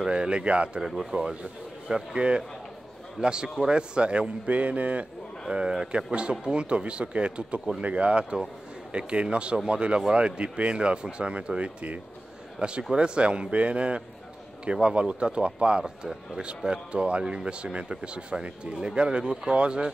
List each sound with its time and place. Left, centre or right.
0.1 s speech: right
0.7 s speech: centre
4.5 s mantra: right
5.5 s a man's voice: right